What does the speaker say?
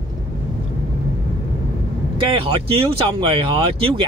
Cái họ chiếu xong rồi họ chiếu.